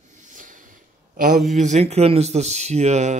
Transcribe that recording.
Aber wie wir sehen können, ist das hier